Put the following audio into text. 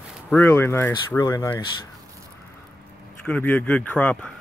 Really nice, really nice. It's going to be a good crop.